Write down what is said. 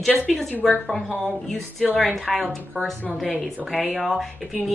Just because you work from home, you still are entitled to personal days, okay, y'all? If you need